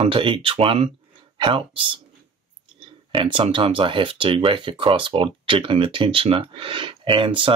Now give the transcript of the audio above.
Onto each one helps, and sometimes I have to rack across while jiggling the tensioner. And so